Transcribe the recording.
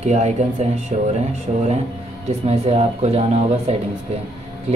के आइकन्स हैं शो हो रहे हैं, जिसमें से आपको जाना होगा सेटिंग्स पे।